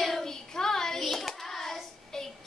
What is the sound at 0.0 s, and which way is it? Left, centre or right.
Child singing, centre.